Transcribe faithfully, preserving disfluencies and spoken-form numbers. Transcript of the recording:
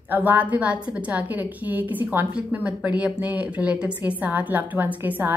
वाद विवाद से बचा के रखिए, किसी कॉन्फ्लिक्ट में मत पड़िए अपने रिलेटिव्स के साथ, लव्ड वंस के साथ।